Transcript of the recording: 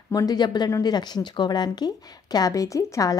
మొండి జబ్బుల నుండి రక్షించుకోవడానికి క్యాబేజీ చాలా.